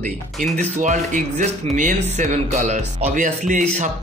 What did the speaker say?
In this world exist main seven colours. Obviously এই সাত।